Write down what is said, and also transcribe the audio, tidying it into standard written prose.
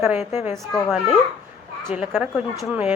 అయితే వేసుకోవాలి. జీలకర్ర కొంచెం.